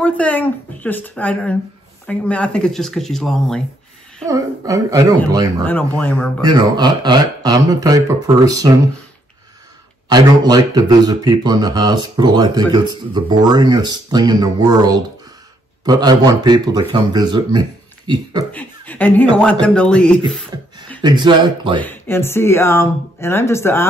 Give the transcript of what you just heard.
Poor thing, just, I mean, I think it's just because she's lonely. I don't blame her. I don't blame her, but. You know, I'm the type of person, I don't like to visit people in the hospital. I think it's the boringest thing in the world, but I want people to come visit me. And you don't want them to leave. Exactly. And see, and I'm just the